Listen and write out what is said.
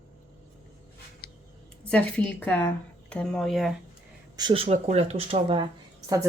Za chwilkę te moje przyszłe kule tłuszczowe wsadzę.